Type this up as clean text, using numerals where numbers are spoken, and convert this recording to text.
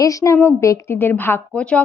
মেষ নামক ব্যক্তিদের ভাগ্যচক্র।